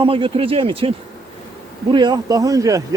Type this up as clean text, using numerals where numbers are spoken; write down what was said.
Ama götüreceğim için buraya daha önce